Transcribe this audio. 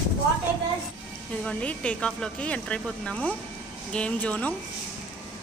ఇదిగోండి, take ఆఫ్లోకి enter అయిపోతున్నాము. Game zone.